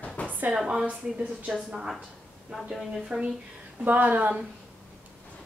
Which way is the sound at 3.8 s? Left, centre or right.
Right.